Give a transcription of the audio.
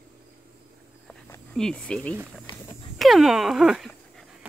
You silly. Come on.